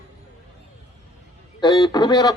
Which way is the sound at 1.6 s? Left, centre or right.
Centre.